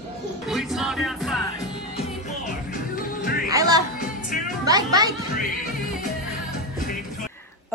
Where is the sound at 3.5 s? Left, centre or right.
Centre.